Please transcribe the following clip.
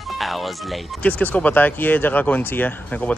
Hours later. किस किस को पता है कि ये जगह कौन सी है, मेरे को।